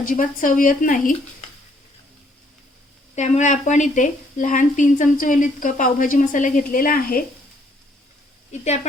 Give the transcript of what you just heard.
अजिबात चव येत नाही. त्यामुळे आपण इथे लहान 3 चमचे होईल इतकं पावभाजी मसाला घेतलेला आहे. इथे आपण.